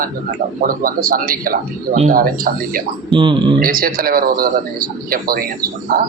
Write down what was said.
சொன்னேன்ல, உங்களுக்கு வந்து சந்திக்கலாம், நீங்க வந்து யாரையும் சந்திக்கலாம். தேசிய தலைவர் ஒருவரை நீங்க சந்திக்க போறீங்கன்னு சொன்னா.